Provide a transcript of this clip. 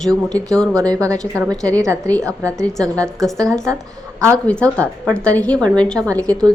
जीव मुठीत घेऊन वनविभागाचे कर्मचारी रात्री अपरात्री जंगलात गस्त घालतात, आग विझवतात, पण तरीही वणव्यांच्या मालिकेतून.